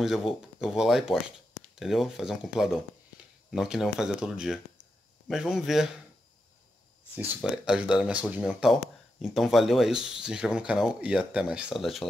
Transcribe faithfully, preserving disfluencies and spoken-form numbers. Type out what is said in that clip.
Eu vou, eu vou lá e posto. Entendeu? Fazer um compiladão. Não que não fazer todo dia. Mas vamos ver se isso vai ajudar a minha saúde mental. Então valeu, é isso. Se inscreva no canal e até mais. Saudade.